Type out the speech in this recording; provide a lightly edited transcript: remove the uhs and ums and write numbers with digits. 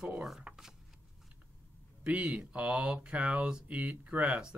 4. B, all cows eat grass.